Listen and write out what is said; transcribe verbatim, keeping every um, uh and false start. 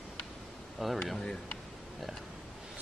Oh, there we go. Yeah. Yeah.